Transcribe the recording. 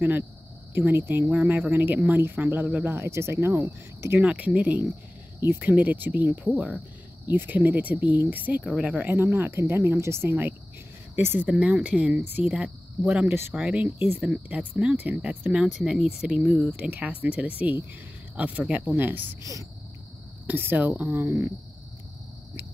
Going to do anything? Where am I ever going to get money from? Blah, blah, blah, blah. It's just like, no, you're not committing. You've committed to being poor. You've committed to being sick or whatever. And I'm not condemning. I'm just saying, like, this is the mountain. See that what I'm describing is that's the mountain. That's the mountain that needs to be moved and cast into the sea of forgetfulness. So,